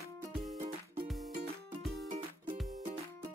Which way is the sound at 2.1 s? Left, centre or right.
Right.